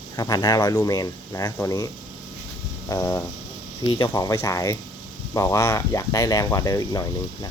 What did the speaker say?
5,500 ลูเมนนะตัวนี้ พี่เจ้าของไฟฉาย บอกว่าอยากได้แรงกว่าเดิมอีกหน่อยนึงนะ